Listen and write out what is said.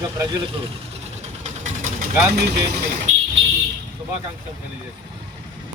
ప్రజలకు గాంధీ జయంతి శుభాకాంక్షలు తెలియజేస్తున్నాను.